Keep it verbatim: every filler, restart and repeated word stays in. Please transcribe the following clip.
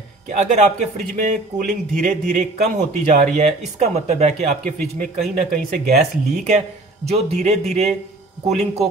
कि अगर आपके फ्रिज में कूलिंग धीरे धीरे कम होती जा रही है, इसका मतलब है कि आपके फ्रिज में कहीं ना कहीं से गैस लीक है जो धीरे धीरे कूलिंग को।